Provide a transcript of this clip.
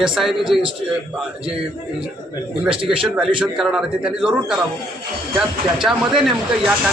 ASIने जे investigation valuation करणार आहे ते त्यांनी जरूर करावं. त्याच्यामध्ये नेमकं या.